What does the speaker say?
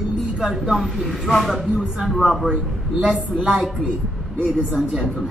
Illegal dumping, drug abuse and robbery less likely, ladies and gentlemen.